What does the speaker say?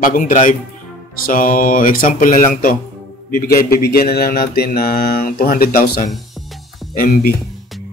Bagong drive. So, example na lang to. Bibigyan na lang natin ng 200,000 MB.